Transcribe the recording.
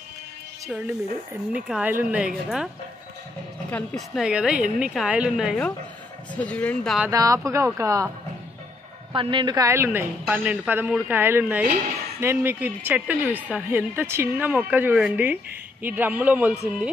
చూడండి మీరు ఎన్ని కాయలు ఉన్నాయి కదా, కనిపిస్తున్నాయి కదా ఎన్ని కాయలు ఉన్నాయో. సో చూడండి, దాదాపుగా ఒక 12 కాయలు ఉన్నాయి, 12-13 కాయలు ఉన్నాయి. నేను మీకు ఇది చెట్టును చూపిస్తాను. ఎంత చిన్న మొక్క చూడండి, ఈ డ్రమ్ములో మొలిసింది.